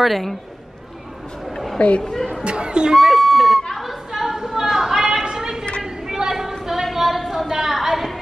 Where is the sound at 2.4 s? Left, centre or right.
Right.